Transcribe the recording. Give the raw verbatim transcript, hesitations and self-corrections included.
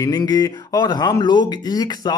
गिनेंगे और हम लोग एक साथ।